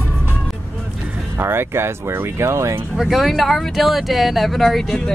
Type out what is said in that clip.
All right guys, where are we going? We're going to Armadillo Den. Evan already did